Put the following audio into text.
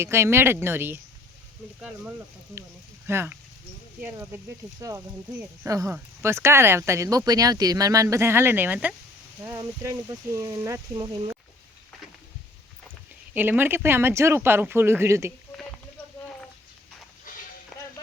કઈ મેળ જ ન રહીએ. હા. 4 વાગે બેઠી, 6 વાગે ધોઈએ. ઓહો, બસ કાર આવતા નહીં, બપોરની આવતી રહી. મારા માન બધા હાલે નહીં વાંધા. હા, અમે ત્રણ પછી નાથી મોહિન. એટલે મને કે ભાઈ, આમાં જરૂર પારું ફૂલ ઉઘડ્યું હતી.